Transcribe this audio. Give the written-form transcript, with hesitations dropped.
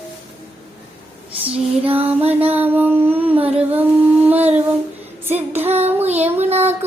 శ్రీరామనామం మరువం మరువం సిద్ధము యమునాకు.